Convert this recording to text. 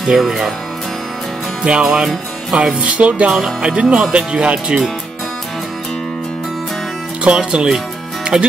There we are. Now I've slowed down. I didn't know that you had to constantly. I didn't.